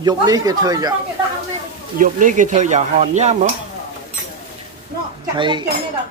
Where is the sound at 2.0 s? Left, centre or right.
Right.